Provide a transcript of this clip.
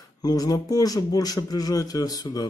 Нужно позже, больше прижатия сюда.